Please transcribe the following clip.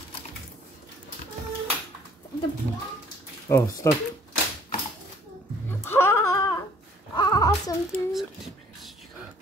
Oh, stuck. Awesome, dude. 17 minutes. You got.